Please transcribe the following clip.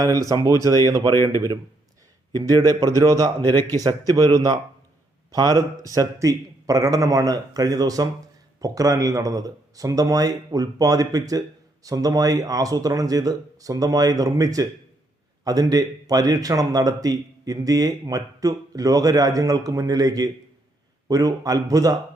സംഭവിച്ചത് എന്ന് പറയേണ്ടി വരും. ഇന്ത്യയുടെ പ്രതിരോധ നിരക്ക് ശക്തി പകരുന്ന ഭാരത് ശക്തി പ്രകടനമാണ് കഴിഞ്ഞ ദിവസം പൊക്രാനിൽ നടന്നത്. സ്വന്തമായി ഉൽപ്പാദിപ്പിച്ച്, സ്വന്തമായി ആസൂത്രണം ചെയ്ത്, സ്വന്തമായി നിർമ്മിച്ച് അതിൻ്റെ പരീക്ഷണം നടത്തി ഇന്ത്യയെ മറ്റു ലോകരാജ്യങ്ങൾക്ക് മുന്നിലേക്ക് ഒരു അത്ഭുത